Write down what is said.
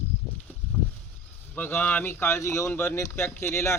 बघा, आम्ही काळजी घेऊन बरणीत पॅक केलेला.